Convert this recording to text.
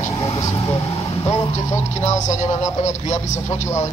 Bolo to super. Porobte fotky, naozaj nemám na pamiatku, ja by som fotil, ale